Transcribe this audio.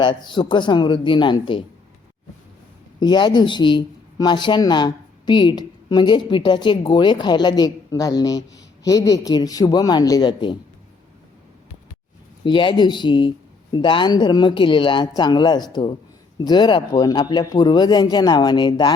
सुखसमृद्धी नांदते. या दिवशी माशांना पीठ म्हणजेच पिठाचे गोळे खायला घालणे हे देखील शुभ मानले जाते. या दिवशी दानधर्म केलेला चांगला असतो. जर आपण आपल्या पूर्वजांच्या नावाने दान.